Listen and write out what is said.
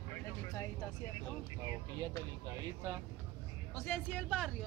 Delicadita, ¿cierto? La boquilla es delicadita. O sea, en sí el barrio.